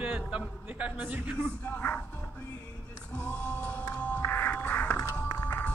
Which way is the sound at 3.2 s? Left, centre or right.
Left.